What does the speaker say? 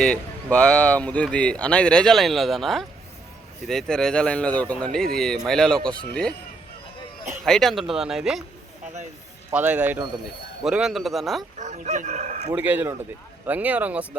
బాగా ముదిరిది అన్న. ఇది రేజా లైన్లోదన్నా? ఇదైతే రేజా లైన్లో ఒకటి ఉందండి. ఇది మైలాలోకి వస్తుంది. హైట్ ఎంత ఉంటుంది అన్న ఇది? 15 హైట్ ఉంటుంది. బరువు ఎంత ఉంటుంది అన్న? 3 కేజీలు ఉంటుంది. రంగు ఏం రంగు వస్తుంది?